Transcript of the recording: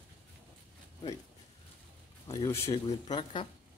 Aí eu chego ele pra cá.